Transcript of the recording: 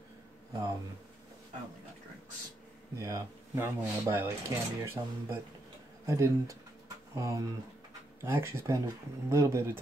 I only got drinks. Yeah, normally I buy like candy or something, but I didn't. I actually spent a little bit of